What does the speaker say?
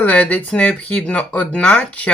Оселедець необхідно 1 чайна.